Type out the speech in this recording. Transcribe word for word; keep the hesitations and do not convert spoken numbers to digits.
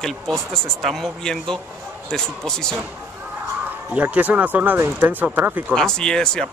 Que el poste se está moviendo de su posición. Y aquí es una zona de intenso tráfico, ¿no? Así es, y